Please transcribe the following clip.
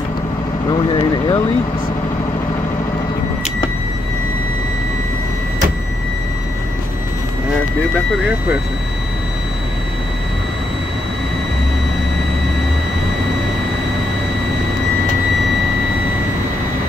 We don't hear any air leaks. All right, be back with the air pressure.